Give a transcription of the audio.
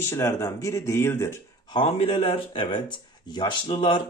Kişilerden biri değildir. Hamileler evet, yaşlılar.